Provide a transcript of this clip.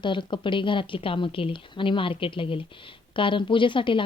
तर कपडे, घरातली कामं केली आणि मार्केटला गेले, कारण पूजेसाठी.